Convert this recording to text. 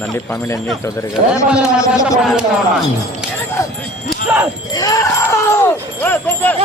నండి పామిడి అంజయ్య చౌదరి గారు. రేపల్లి వారి జత పోటీలో ఉన్నాయి.